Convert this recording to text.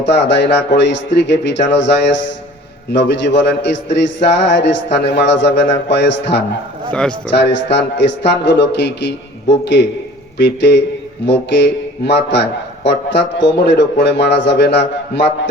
আদায় না করে স্ত্রীকে পিটানো জায়েজ। নবীজি বলেন, স্ত্রী চার স্থানে মারা যাবে না। কয় স্থান? চার স্থান। স্থানগুলো কি কি? বুকে, পেটে, মুখে, মাথায়। অর্থাৎ কোমরের উপরে মারা যাবে না। মারতে।